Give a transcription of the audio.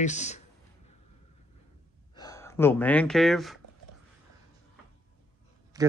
Nice little man cave.